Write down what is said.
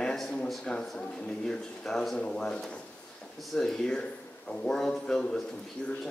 Madison, Wisconsin in the year 2011. This is a world filled with computer